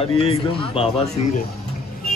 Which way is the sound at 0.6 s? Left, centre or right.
Left.